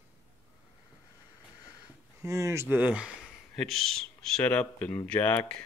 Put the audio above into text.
There's the hitch setup and jack.